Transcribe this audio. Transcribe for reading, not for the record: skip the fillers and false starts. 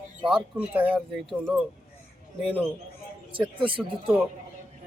పార్కును తయారు చేయటంలో నేను చిత్తశుద్ధితో.